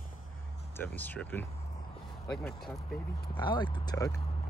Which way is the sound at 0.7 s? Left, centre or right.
Centre.